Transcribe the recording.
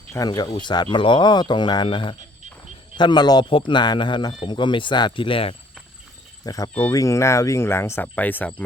ท่านก็อุตส่าห์มารอตรงนานนะฮะ ท่านมารอพบนานนะฮะนะผมก็ไม่ทราบที่แรก นะครับ ก็วิ่งหน้าวิ่งหลังสับไปสับมา